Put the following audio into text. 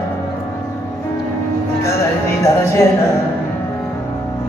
Cada herida llena.